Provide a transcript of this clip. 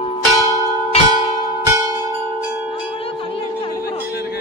நம்மளும் கல் எடுத்து அடுக்கிறோம்.